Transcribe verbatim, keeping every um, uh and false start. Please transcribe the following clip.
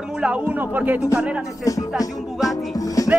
Fórmula uno, porque tu carrera necesita de un Bugatti.